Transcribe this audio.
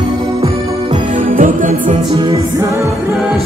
Do tańca cię zapraszam.